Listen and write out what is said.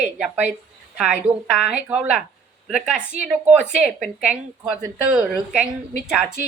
อย่าไปถ่ายดวงตาให้เขาล่ะรากาชิโนโกเซเป็นแก๊งคอลเซ็นเตอร์หรือแก๊งมิจฉาชี